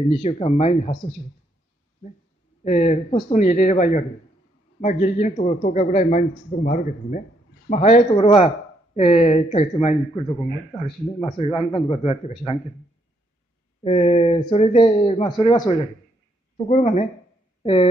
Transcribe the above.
2週間前に発送しろと。ね。ポストに入れればいいわけです。まあ、ギリギリのところ10日ぐらい前に来るところもあるけどもね。まあ、早いところは、1ヶ月前に来るところもあるしね。まあ、そういう、あなたのところはどうやってるか知らんけど。それで、まあ、それはそれだけど。ところがね、